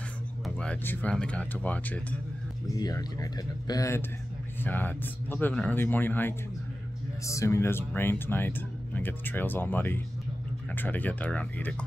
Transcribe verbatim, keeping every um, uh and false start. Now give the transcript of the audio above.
I'm glad she finally got to watch it. We are getting ready to head to bed. We got a little bit of an early morning hike. Assuming it doesn't rain tonight and get the trails all muddy. We're gonna try to get there around eight o'clock.